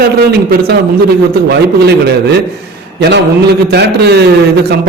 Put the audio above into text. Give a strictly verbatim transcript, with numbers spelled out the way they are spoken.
தேட்டரில் நீங்கள் பெருசாக முந்திருக்கிறதுக்கு வாய்ப்புகளே கிடையாது. ஏன்னா உங்களுக்கு தேட்டரு இது கம்பேர்.